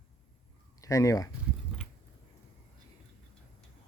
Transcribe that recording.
ใช่นี่วะ